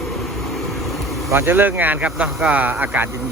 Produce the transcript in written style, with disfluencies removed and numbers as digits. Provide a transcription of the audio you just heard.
ก่อนจะเลิกงานครับเนาะก็อากาศเ